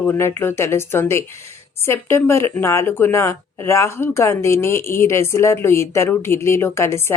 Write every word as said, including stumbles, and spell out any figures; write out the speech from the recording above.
ఉన్నట్లు తెలుస్తుంది. సెప్టెంబర్ నాలుగున రాహుల్ గాంధీని ఈ రెజ్లర్లు ఇద్దరూ ఢిల్లీలో కలిశారు.